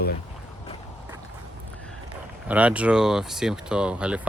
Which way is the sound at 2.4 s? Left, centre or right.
Centre.